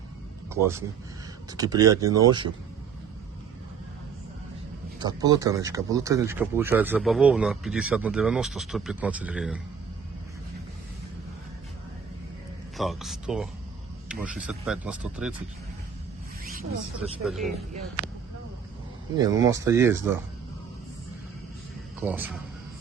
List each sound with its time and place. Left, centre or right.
0.5 s speech: centre
4.9 s speech: centre
12.7 s speech: centre
16.4 s zipper: right
17.2 s speech: centre
18.0 s speech: left
19.1 s speech: centre
22.0 s speech: centre